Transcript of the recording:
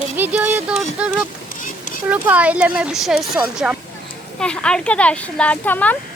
Videoyu durdurup aileme bir şey soracağım. Heh, arkadaşlar tamam.